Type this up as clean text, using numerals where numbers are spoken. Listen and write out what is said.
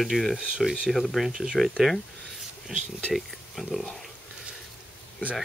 Do this. So you see how the branch is right there? I'm just gonna take my little X-Acto.